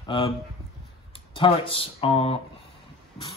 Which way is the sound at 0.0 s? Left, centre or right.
Centre.